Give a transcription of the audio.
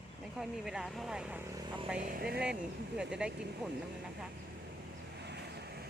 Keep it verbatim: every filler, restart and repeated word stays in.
ไม่ค่อยมีเวลาเท่าไหร่ค่ะทำไปเล่นๆเผื่อจะได้กินผลนั่นนะคะ